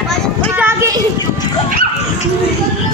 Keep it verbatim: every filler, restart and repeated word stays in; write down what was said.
Uy, gagi!